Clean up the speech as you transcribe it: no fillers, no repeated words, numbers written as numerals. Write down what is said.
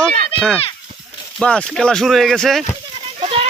হ্যাঁ, বাস খেলা শুরু হয়ে গেছে।